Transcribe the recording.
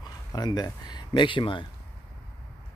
하는데 맥시마.